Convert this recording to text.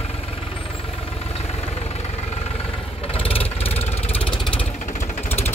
(no speech)